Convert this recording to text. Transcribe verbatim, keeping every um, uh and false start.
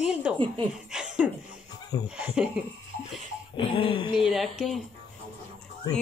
Y mira que.